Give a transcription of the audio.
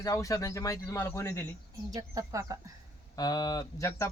औषधांची माहिती तुम्हाला कोणी दिली? जगताप काका. जगताप.